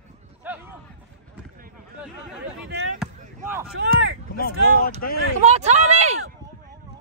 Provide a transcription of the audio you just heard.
Short. Come on, bro, all day. Come on, Tommy!